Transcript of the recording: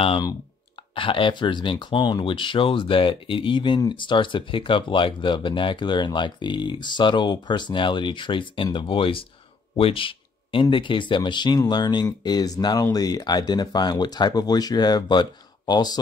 After it's been cloned, which shows that it even starts to pick up like the vernacular and like the subtle personality traits in the voice, which indicates that machine learning is not only identifying what type of voice you have, but also